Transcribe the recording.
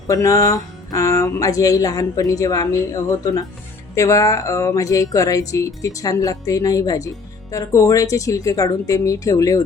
पण माझी आई लहानपणी जेव्हा आम्ही होतो ना तेव्हा माझी आई करायची, इतकी छान लागते ना ही भाजी. तर कोहळ्याचे छिलके काढून ते मी ठेवले होते.